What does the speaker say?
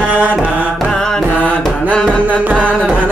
Na na na na na na na.